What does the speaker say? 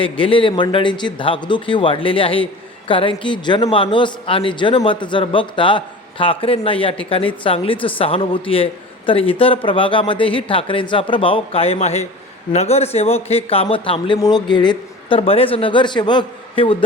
गेलेले मंडळींची धाकधूक ही वाढलेली आहे, कारण की जनमानस आणि जनमत जर बघता ठाकरेंना या ठिकाणी चांगलीच सहानुभूती आहे, तर इतर प्रभागामध्येही ठाकरेंचा प्रभाव कायम आहे. नगरसेवक हे कामं थांबलेमुळं गेलेत, तर बरेच नगरसेवक हे उद्धव.